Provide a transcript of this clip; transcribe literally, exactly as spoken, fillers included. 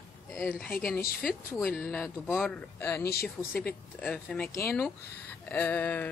الحاجة نشفت والدبار نشف وثبت في مكانه.